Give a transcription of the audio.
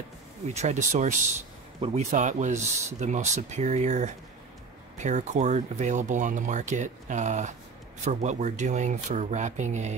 We tried to source what we thought was the most superior paracord available on the market for what we're doing for wrapping a